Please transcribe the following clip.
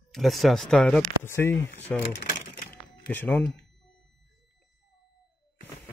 Let's start it up to see. So ignition on.